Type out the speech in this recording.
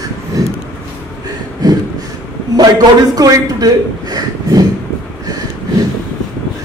My God is going today.